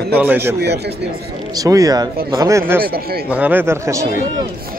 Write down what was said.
والله يدير شوية الغليظ رخيص شوية.